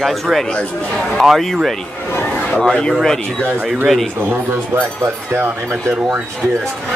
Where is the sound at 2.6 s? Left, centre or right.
Centre.